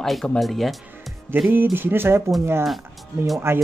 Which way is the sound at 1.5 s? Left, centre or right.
Right.